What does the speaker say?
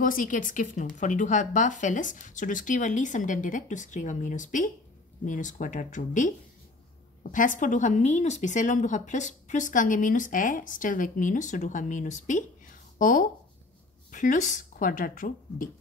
Ikke at skifte nu, fordi du har bare fælles, så du skriver ligesom den direkt, du skriver minus b minus kvadratrod d. Og pas på, du har minus b, selvom du har plus, plus gange minus er stadigvæk minus, så du har minus b og plus kvadratrod d.